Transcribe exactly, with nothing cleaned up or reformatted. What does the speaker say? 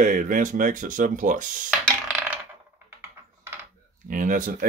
Advanced Mechs at seven plus. And that's an